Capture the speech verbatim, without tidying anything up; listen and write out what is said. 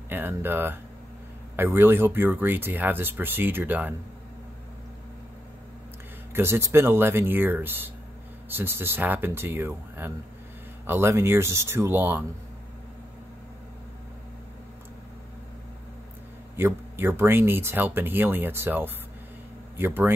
And uh, I really hope you agree to have this procedure done, because it's been eleven years since this happened to you, and eleven years is too long. Your, your brain needs help in healing itself. Your brain